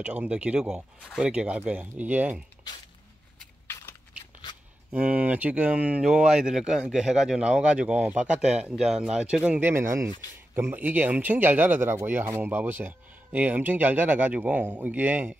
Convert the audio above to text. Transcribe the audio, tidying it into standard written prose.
조금 더 기르고 그렇게 갈 거예요. 이게 지금 요 아이들을 해가지고 나와가지고 바깥에 이제 적응되면은 이게 엄청 잘 자라더라고요. 한번 봐보세요. 이게 엄청 잘 자라가지고 이게.